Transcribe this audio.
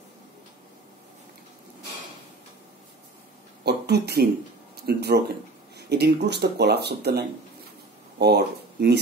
Or too thin and broken. It includes the collapse of the line or